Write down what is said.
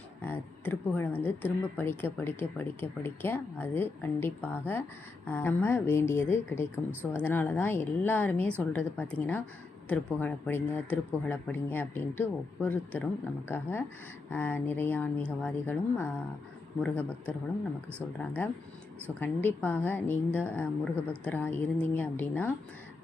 திருப்புகழை வந்து திரும்ப படிக்க படிக்க படிக்க படிக்க அது கண்டிப்பாக நம்ம வேண்டியது கிடைக்கும். ஸோ அதனால தான் எல்லாருமே சொல்கிறது பார்த்திங்கன்னா, திருப்புகழை படிங்க, திருப்புகழை படிங்க அப்படின்ட்டு ஒவ்வொருத்தரும் நமக்காக நிறைய ஆன்மீகவாதிகளும் முருக பக்தர்களும் நமக்கு சொல்கிறாங்க. ஸோ கண்டிப்பாக நீங்கள் முருக பக்தராக இருந்தீங்க அப்படின்னா.